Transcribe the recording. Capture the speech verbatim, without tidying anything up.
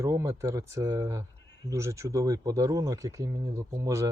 Пірометр — це дуже чудовий подарунок, який мені допоможе.